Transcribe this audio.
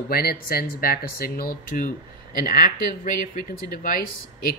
When it sends back a signal to an active radiofrequency device, it